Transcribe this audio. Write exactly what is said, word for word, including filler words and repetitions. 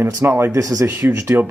And it's not like this is a huge deal.